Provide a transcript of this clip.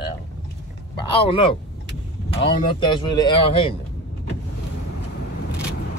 But I don't know. I don't know if that's really Al Haymon.